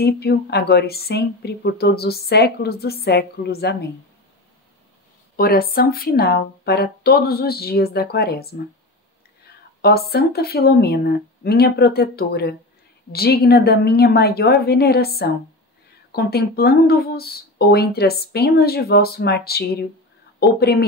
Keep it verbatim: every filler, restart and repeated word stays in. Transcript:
Agora e sempre, por todos os séculos dos séculos. Amém. Oração final para todos os dias da Quaresma. Ó Santa Filomena, minha protetora, digna da minha maior veneração, contemplando-vos ou entre as penas de vosso martírio, ou premiada